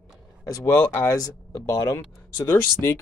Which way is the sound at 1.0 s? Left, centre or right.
Left.